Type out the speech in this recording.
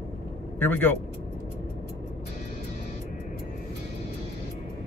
Here we go.